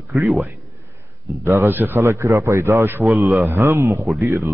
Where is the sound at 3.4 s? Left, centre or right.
Right.